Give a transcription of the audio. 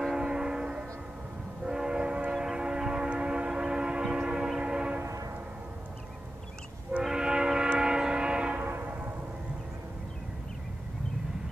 (no speech)